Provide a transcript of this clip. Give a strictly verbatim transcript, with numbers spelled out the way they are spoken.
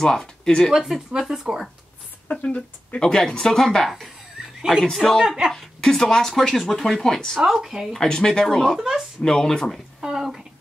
Left. Is it? What's the, what's the score? Seven to two. Okay, I can still come back. I can still, because the last question is worth twenty points. Okay. I just made that rule up. For both of us? No, only for me. Oh, okay.